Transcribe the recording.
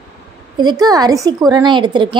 இதுக்கு அரிசி குரணை எடுத்திருக்கேன்.